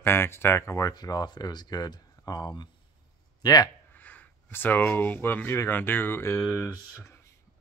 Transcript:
Panic attack, I wiped it off. It was good. Yeah. So what I'm either going to do is